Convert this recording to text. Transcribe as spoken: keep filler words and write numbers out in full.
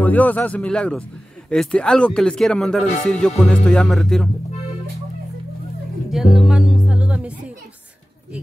Dios hace milagros. Este, algo que les quiera mandar a decir, yo con esto ya me retiro. Yo le mando un saludo a mis hijos.